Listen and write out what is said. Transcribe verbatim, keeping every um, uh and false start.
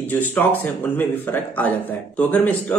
जो स्टॉक्स हैं उनमें भी फर्क आ जाता है। तो अगर मैं स्टॉक